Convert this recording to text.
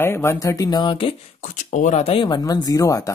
130 ना आके कुछ और आता है, ये 110 आता।